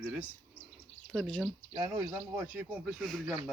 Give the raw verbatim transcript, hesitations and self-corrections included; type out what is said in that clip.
Tabii canım. Yani o yüzden bu bahçeyi komple sürdüreceğim ben.